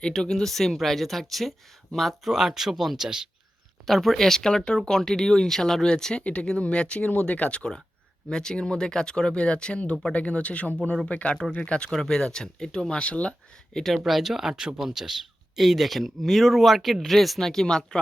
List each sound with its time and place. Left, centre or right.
0.0 s speech: centre
6.2 s speech: left
7.1 s speech: left
7.5 s speech: left
11.9 s speech: centre
13.7 s speech: centre
14.0 s speech: centre
17.5 s speech: centre